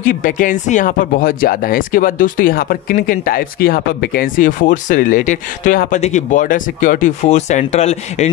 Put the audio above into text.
कि वैकेंसी यहाँ पर बहुत ज़्यादा है। इसके बाद दोस्तों यहाँ पर किन किन टाइप्स की यहाँ पर वैकेंसी है फोर्स से रिलेटेड, तो यहाँ पर देखिए border security force, central